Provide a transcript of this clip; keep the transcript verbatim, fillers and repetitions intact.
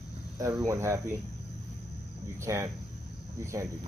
Everyone happy. You can't, you can't do.